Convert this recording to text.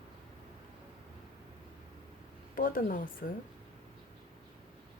뻗어 나와서.